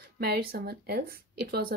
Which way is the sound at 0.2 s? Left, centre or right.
Right.